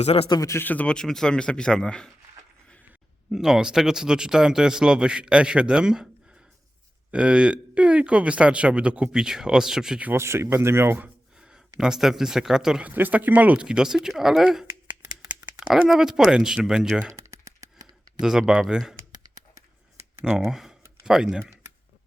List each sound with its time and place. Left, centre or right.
0.6 s speech: left
0.9 s speech: centre
3.3 s speech: centre
7.1 s speech: centre
10.2 s speech: right
11.3 s speech: centre
12.8 s speech: right; by 14.7 s centre
14.8 s a sound: centre
15.9 s speech: centre
17.1 s typing: right
18.2 s speech: centre
20.5 s speech: centre